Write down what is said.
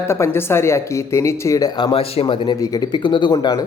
പഞ്ചസാരയാക്കി തേനീച്ചയുടെ ആമാശയം അതിനെ വിഘടിപ്പിക്കുന്നത് കൊണ്ടാണ്.